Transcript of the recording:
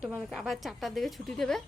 তোমাকে আবার 4টার দিকে ছুটি দেবে।